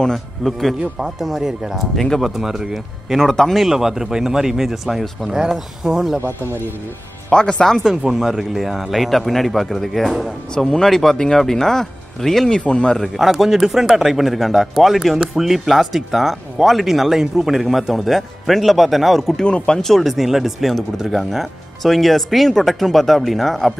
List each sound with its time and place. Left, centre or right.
0.0 s speech: centre
2.0 s speech: centre
3.2 s speech: centre
3.6 s speech: centre
7.2 s speech: centre
7.8 s speech: centre
10.5 s speech: centre
12.9 s speech: centre
13.3 s speech: centre
19.4 s speech: centre